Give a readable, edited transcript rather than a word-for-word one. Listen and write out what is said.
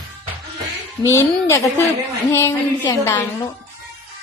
ມິນ ຢ່າກະทืบแฮง มันเสียงดังลูก.